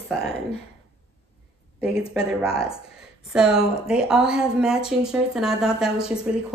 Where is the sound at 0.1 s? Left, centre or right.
Centre.